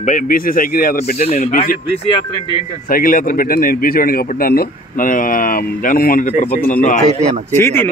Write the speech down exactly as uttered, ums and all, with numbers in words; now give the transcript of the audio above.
BC cycle యాత్ర పెట్టాను నేను. బీసీ బీసీ యాత్ర అంటే ఏంటంటే సైకిల్ యాత్ర పెట్టాను నేను. బీసీ వాడిని కాబట్టి నన్ను నన్ను జగన్మోహన్ రెడ్డి ప్రభుత్వం నన్ను.